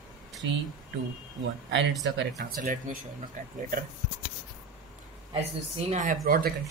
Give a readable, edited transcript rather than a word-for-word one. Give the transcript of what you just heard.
3 2 1, and it's the correct answer. Let me show you the calculator. As you've seen, I have brought the calculator.